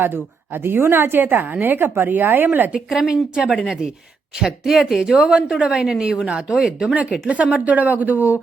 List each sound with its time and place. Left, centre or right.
0.0 s a woman's voice: right
2.7 s a woman's voice: centre; by 8.4 s right